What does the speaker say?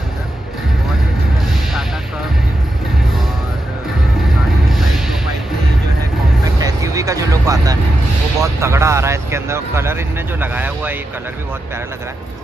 अंदर बहुत ही अच्छी लग रही है टाटा कर्व। और साथ ही साइड प्रोफाइल से जो है कॉम्पैक्ट SUV का जो लुक आता है वो बहुत तगड़ा आ रहा है इसके अंदर। और कलर इनने जो लगाया हुआ है ये कलर भी बहुत प्यारा लग रहा है।